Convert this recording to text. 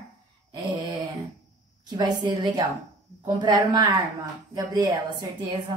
Que vai ser legal. Comprar uma arma. Gabriela, certeza?